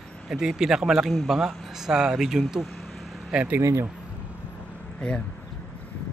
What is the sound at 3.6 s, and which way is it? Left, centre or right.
Speech, right.